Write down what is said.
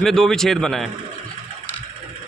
इसमें दो भी छेद बना है।